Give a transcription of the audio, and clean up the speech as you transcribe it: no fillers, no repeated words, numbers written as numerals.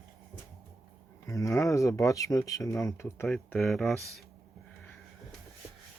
No ale zobaczmy, czy nam tutaj teraz.